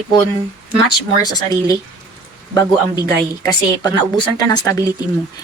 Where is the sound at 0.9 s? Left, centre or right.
Centre.